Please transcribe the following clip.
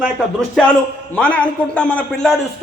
యొక్క దృశ్యాలు. మనం అనుకుంటున్నాం మన పిల్లాడు.